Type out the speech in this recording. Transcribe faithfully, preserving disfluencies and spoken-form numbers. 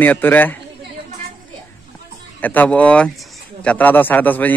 ᱟᱛᱳ ᱨᱮ ᱮᱛᱚᱦᱚᱵᱚᱜᱼᱟ ᱡᱟᱛᱨᱟ ᱫᱚ ᱥᱟᱲᱮ ᱫᱚᱥ ᱵᱟᱡᱮ।